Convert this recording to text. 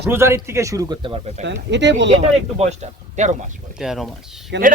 রোজার ঈদ থেকে শুরু করতে পারবে ভাই। তাই না? এটাই বললাম। এটার একটু বয়সটা 13 মাস বয়স। 13 মাস। কেন?